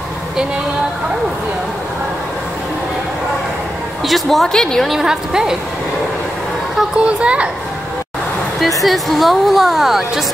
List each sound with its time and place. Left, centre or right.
4.0 s a woman's voice: centre
4.8 s a woman's voice: centre
7.0 s a child's voice: centre
8.5 s speech: centre